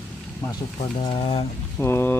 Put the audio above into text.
Masuk pada. Oh.